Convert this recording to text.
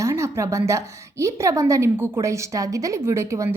ಪ್ರಬಂಧ. ಈ ಪ್ರಬಂಧ ನಿಮಗೂ ಕೂಡ ಇಷ್ಟ ಆಗಿದ್ದಲ್ಲಿ ವಿಡಿಯೋಕ್ಕೆ ಒಂದು